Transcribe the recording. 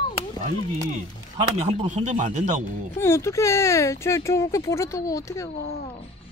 아니지. 사람이 함부로 손대면 안 된다고. 그럼 어떡해. 쟤 저렇게 버려두고 어떻게 가.